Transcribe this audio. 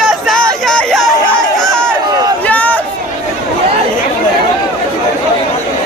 Yes!